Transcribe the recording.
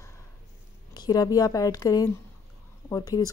खीरा भी आप ऐड करें और फिर।